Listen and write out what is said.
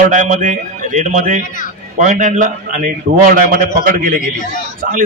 मध्ये रेडमध्ये पॉईंट आणला आणि do or मध्ये पकड गेली गेली चांगली.